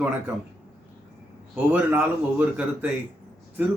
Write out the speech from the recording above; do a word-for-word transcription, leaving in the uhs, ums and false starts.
வணக்கம். ஒவ்வொரு நாளும் ஒவ்வொரு கருத்தை திரு.